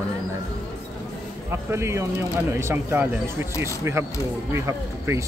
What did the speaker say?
Actually, yun yung ano, isang challenge which is we have to face.